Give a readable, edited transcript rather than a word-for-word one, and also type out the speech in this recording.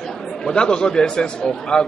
But that was not the essence of how.